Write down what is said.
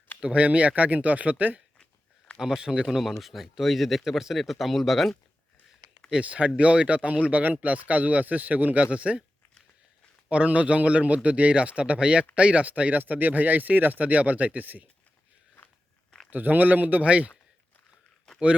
তো ভাই আমি একা কিন্তু আসলতে, আমার সঙ্গে কোনো মানুষ নাই। তো এই যে দেখতে পাচ্ছেন এটা তামুল বাগান, এই সাইড দিয়েও এটা তামুল বাগান প্লাস কাজু আছে, সেগুন গাছ আছে। অরণ্য জঙ্গলের মধ্যে দিয়ে এই রাস্তাটা ভাই, একটাই রাস্তা, এই রাস্তা দিয়ে ভাই আইছি, এই রাস্তা দিয়ে আবার যাইতেছি। তো জঙ্গলের মধ্যে ভাই ওই।